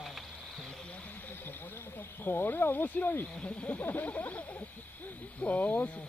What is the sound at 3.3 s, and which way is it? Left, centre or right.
Speech, left.